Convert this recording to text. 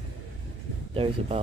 There is about.